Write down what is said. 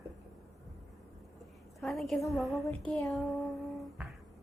저는 계속 먹어볼게요.